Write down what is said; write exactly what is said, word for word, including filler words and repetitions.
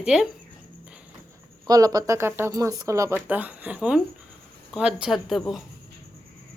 যে কলা পাতা কাটা, মাছ কলা পাতা, এখন ঘর ঝাড় দেবো।